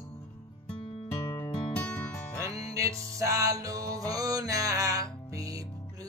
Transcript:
And it's all over now, baby blue.